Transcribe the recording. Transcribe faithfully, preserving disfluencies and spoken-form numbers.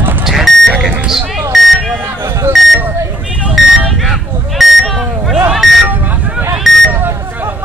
Ten seconds.